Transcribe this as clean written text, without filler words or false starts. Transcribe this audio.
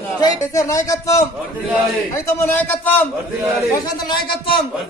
జై కేసీఆర్ నాయకత్వం, కవితమ్మ నాయకత్వం, ప్రశాంత్ నాయకత్వం.